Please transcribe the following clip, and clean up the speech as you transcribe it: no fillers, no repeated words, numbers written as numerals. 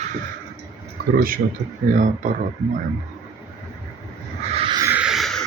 Коротше, отакий апарат маємо.